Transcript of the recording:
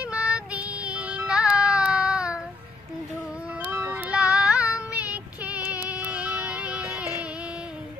Medina ধুলা মেখে।